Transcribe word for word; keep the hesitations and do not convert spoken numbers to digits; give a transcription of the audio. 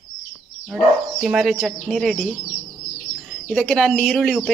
ನೋಡಿ, ತಿಮರೆ ಚಟ್ನಿ ರೆಡಿ. ಇದಕ್ಕೆ ನಾನು ನೀರುಳ್ಳಿ ಉಪಯೋಗ.